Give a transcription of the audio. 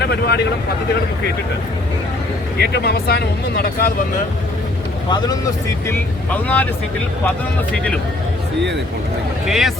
പരിപാടികളും പദ്ധതികളും ഒക്കെ ഇട്ടിട്ട് ഏറ്റവും അവസാനം ഒന്നും നടക്കാതെ വന്ന് 11 സീറ്റിൽ 14 സീറ്റിൽ 11 സീറ്റിലും KS.